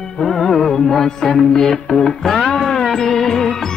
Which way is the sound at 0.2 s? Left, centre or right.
Centre.